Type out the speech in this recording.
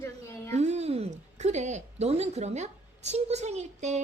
중이에요. 그래. 너는 그러면 친구 생일 때